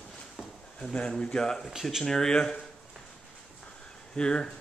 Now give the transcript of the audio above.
And then we've got the kitchen area here.